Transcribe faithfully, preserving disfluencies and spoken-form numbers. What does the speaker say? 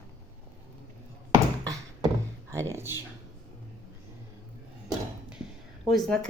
Гаряче. Ось.